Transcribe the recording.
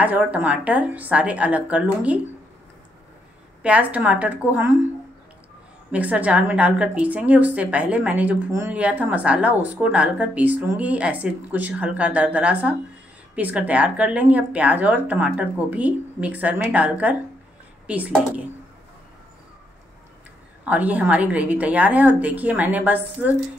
प्याज और टमाटर सारे अलग कर लूँगी। प्याज टमाटर को हम मिक्सर जार में डालकर पीसेंगे। उससे पहले मैंने जो भून लिया था मसाला उसको डालकर पीस लूँगी। ऐसे कुछ हल्का दरदरा सा पीस कर तैयार कर लेंगे। अब प्याज और टमाटर को भी मिक्सर में डालकर पीस लेंगे और ये हमारी ग्रेवी तैयार है। और देखिए मैंने बस